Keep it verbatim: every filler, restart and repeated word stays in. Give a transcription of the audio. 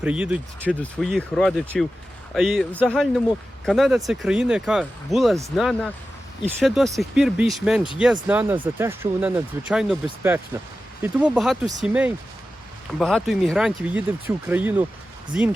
Приїдуть чи до своїх родичів. А і в загальному Канада — це країна, яка була знана і ще до сих пір більш-менш є знана за те, що вона надзвичайно безпечна. І тому багато сімей, багато іммігрантів їде в цю країну з інших.